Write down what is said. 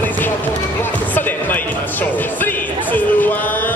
さて参りましょう。3、2、1。